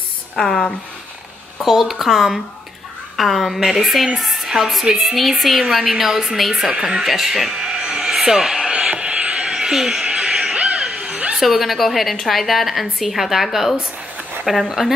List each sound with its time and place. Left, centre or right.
0.4 s speech: centre
1.6 s a woman's voice: centre
6.7 s speech: centre
7.1 s a woman's voice: centre
7.5 s a sound: centre
8.7 s a sound: right
9.4 s frog: centre
10.1 s a sound: centre
11.3 s a woman's voice: centre